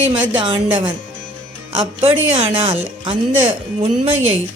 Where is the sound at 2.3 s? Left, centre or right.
Centre.